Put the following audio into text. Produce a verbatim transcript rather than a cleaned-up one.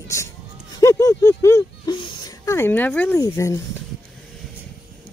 I'm never leaving.